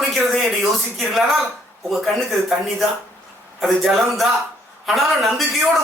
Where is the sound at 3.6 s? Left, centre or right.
Centre.